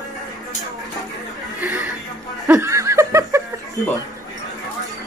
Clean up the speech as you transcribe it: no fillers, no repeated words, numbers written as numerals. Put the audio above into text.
Diba?